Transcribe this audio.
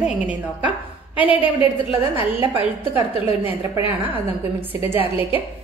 എങ്ങനെയെന്ന് നോക്കാം. അതിനായിട്ട് ഇവിടെ എടുത്തിട്ടുള്ളത് നല്ല പഴുത്ത് കറുത്തുള്ള ഒരു നേന്ത്രപ്പഴമാണ്. അത് നമുക്ക് മിക്സിയുടെ ജാറിലേക്ക്